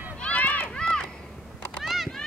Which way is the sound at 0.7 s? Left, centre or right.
Centre.